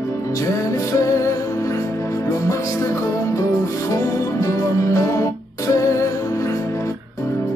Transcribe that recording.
Jennifer, lo amaste con profundo amor.